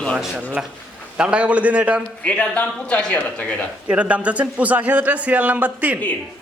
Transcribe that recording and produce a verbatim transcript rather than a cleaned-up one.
মাশাআল্লাহ। দামটাকে বলে দিন এটার। এটার দাম পঁচাশি হাজার টাকা এটা। এটার দাম চাচ্ছেন পঁচাশি হাজার টাকা, সিরিয়াল নাম্বার তিন। তিন।